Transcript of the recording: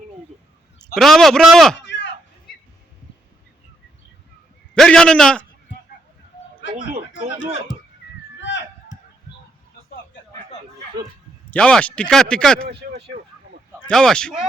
Bravo, bravo. Ver yanına. Doldur, doldur. Yavaş, dikkat, dikkat. Yavaş.